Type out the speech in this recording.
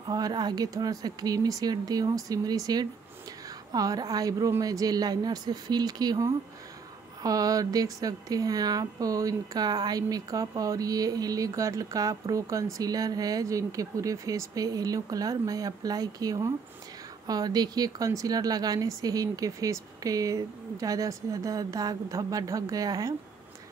और आगे थोड़ा सा क्रीमी शेड दी हूँ, सिमरी शेड, और आईब्रो में जेल लाइनर से फिल की हूँ। और देख सकते हैं आप इनका आई मेकअप। और ये एले गर्ल का प्रो कंसीलर है जो इनके पूरे फेस पे येलो कलर मैं अप्लाई की हूँ। और देखिए कंसीलर लगाने से ही इनके फेस के ज़्यादा से ज़्यादा दाग धब्बा ढक गया है।